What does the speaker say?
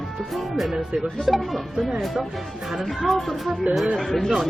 또 소문 내면서 이걸 해보는 건 어떠냐 해서 다른 사업을 하든 뭔가.